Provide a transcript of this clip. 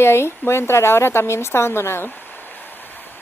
Ahí, voy a entrar ahora, también está abandonado.